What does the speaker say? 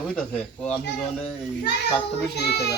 হইতাছে, আপনি যখন এই স্বাস্থ্য বেশি গেছে।